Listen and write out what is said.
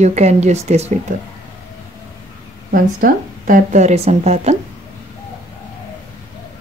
You can use this feature. Once done, tap the recent button.